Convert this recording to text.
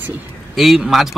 এই মাঝ।